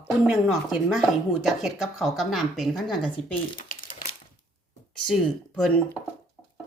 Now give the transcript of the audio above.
คุณเมืองนอกเห็นมาให้ฮู้จักเฮ็ดกับข้าวกับน้ำเป็น คันซั้นก็สิไปซื้อเพิ่น